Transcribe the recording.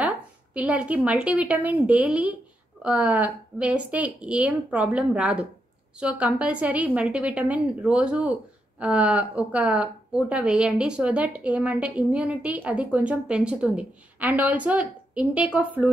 పిల్లలకి multivitamin daily వేస్తే ఏం ప్రాబ్లం రాదు. So compulsory multivitamin రోజు ఒక పూట వేయండి. సో that ఏమంటే ఇమ్యూనిటీ అది కొంచెం పెంచుతుంది. And also intake of fluid.